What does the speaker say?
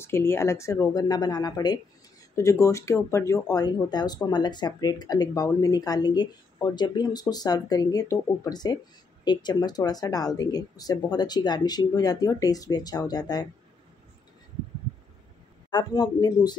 उसके लिए अलग से रोगन ना बनाना पड़े। तो जो गोश्त के ऊपर जो ऑयल होता है उसको हम अलग सेपरेट अलग बाउल में निकाल लेंगे और जब भी हम उसको सर्व करेंगे तो ऊपर से एक चम्मच थोड़ा सा डाल देंगे, उससे बहुत अच्छी गार्निशिंग भी हो जाती है और टेस्ट भी अच्छा हो जाता है। अब हम अपने दूसरे